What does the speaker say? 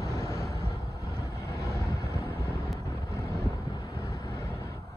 (no speech)